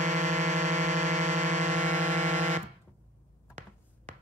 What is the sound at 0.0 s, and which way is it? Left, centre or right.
Music, right.